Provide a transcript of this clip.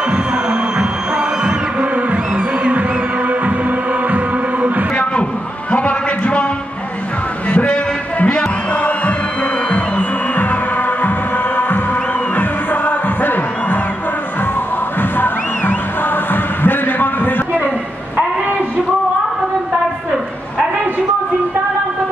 Habareke ciwan birêz Viyan. Gelê mêvan Kirin. Em ê ji bo wan bibin bersiv. Em ê ji bo zindanan.